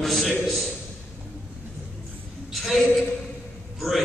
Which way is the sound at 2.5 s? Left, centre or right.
Centre.